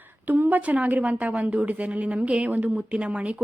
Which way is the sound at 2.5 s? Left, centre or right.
Right.